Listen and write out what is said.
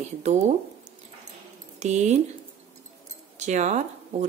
हैं। 2 3 4 और।